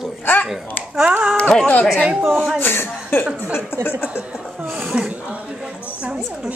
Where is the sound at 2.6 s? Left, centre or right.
Left.